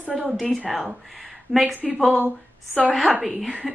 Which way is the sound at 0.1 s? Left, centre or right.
Centre.